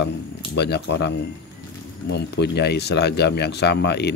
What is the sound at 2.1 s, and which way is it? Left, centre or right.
Speech, left.